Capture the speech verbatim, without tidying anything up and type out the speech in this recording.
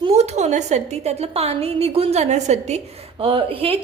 Smooth होण्यासाठी, त्यातलं पाणी निघून जाण्यासाठी हे.